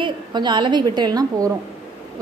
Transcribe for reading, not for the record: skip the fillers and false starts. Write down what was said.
கொஞ்சம் அளவை விட்டேன்னா போகிறோம்.